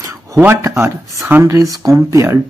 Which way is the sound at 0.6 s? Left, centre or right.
Right.